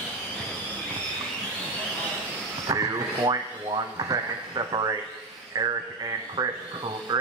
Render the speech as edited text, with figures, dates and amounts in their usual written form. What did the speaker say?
2.1 seconds separate Eric and Chris.